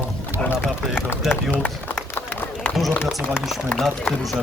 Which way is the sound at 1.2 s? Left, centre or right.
Centre.